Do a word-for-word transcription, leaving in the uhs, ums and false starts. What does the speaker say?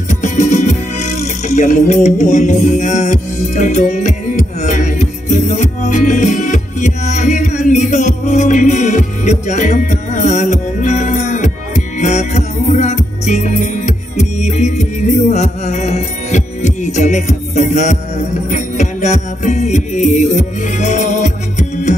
อย่ามัวงมงายเจ้าจงแน่ง่ายเถิดน้อง อย่าให้มันมีต้อง เดี๋ยวจะน้ำตาหนองหน้า หากเขารักจริง มีพิธีวิวาห์ พี่จะไม่ขัดศรัทธา การด่าพี่อวยพร